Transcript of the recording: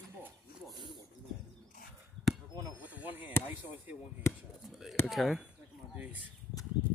We're going up with the one hand. I used to always hit one hand shots. Okay. Back in my days.